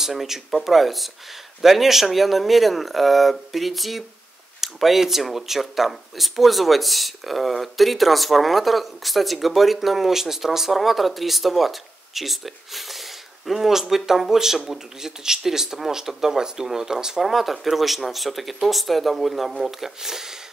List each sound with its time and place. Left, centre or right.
0.0 s speech: centre